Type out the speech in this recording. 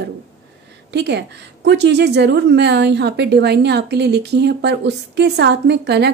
ठीक है, कुछ चीज़ें ज़रूर मैं यहाँ पे डिवाइन ने आपके लिए लिखी हैं, पर उसके साथ में कनेक्ट।